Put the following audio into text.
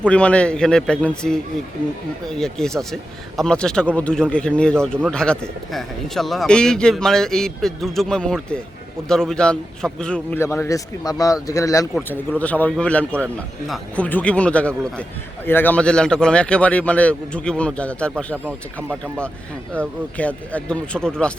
পরিমাণে এখানে pregnancy case আছে। আমরা চেষ্টা করবো দুজনকে এখানে নিয়ে যাওয়ার জন্য ঢাকাতে। হ্যাঁ, ইনশাল্লাহ। এই যে মানে এই দুর্যোগময় মুহূর্তে উদ্ধার অভিযান সব কিছু মিলে মানে রেস্কিউ, আপনারা যেখানে ল্যান্ড করছেন এগুলো তো স্বাভাবিকভাবে ল্যান্ড করেন না, না, খুব ঝুঁকিপূর্ণ জায়গাগুলোতে। এর আগে আমরা যে ল্যান্ডটা করলাম একেবারেই মানে ঝুঁকিপূর্ণ জায়গা, চারপাশে আপনার হচ্ছে খাম্বা টাম্বা, খেত, একদম ছোটো ছোটো রাস্তা।